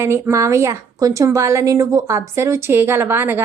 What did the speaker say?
మామయ్య కొంచెం వాళ్ళని నువ్వు అబ్జర్వ్ చేయగలవా అనగా.